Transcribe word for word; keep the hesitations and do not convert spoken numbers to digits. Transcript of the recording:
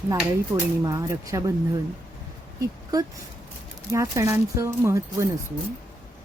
नारळी पौर्णिमा, रक्षाबंधन इतकंच ह्या सणांचं महत्त्व नसून.